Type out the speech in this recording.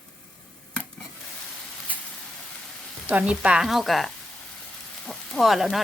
ตอนนี้ปลาเฮาก็ พอแล้วเนาะ